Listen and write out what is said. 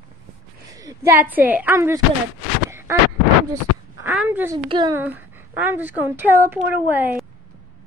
That's it. I'm just gonna teleport away.